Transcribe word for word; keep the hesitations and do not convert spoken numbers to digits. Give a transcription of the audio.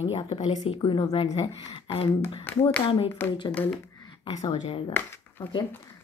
आप तो पहले से queen of wands हैं and both are made for each other, ऐसा हो जाएगा। ओके।